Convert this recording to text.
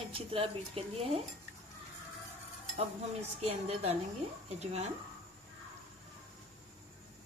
अच्छी तरह बीट कर लिया है। अब हम इसके अंदर डालेंगे अजवाइन।